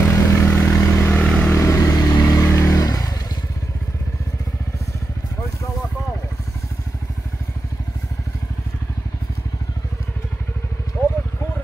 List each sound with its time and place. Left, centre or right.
0.0 s vehicle: left
1.2 s vehicle: centre
1.5 s vehicle: left